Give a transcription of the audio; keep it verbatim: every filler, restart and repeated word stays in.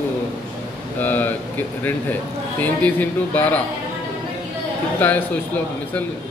Rent है। तैंतीस into बारह कितना है सोच लो। मिसल।